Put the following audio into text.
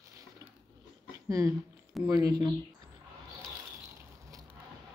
Buenísimo.